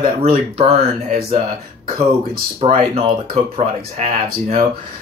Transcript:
That really burn as Coke and Sprite and all the Coke products have, you know.